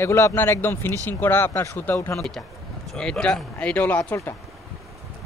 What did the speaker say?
এগুলো আপনার একদম ফিনিশিং করা, আপনার সুতা উঠানো। এটা হলো আঁচলটা।